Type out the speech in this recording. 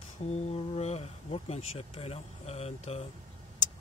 Poor workmanship, you know, and.